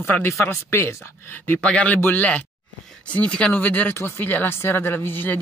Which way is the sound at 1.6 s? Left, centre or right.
Centre.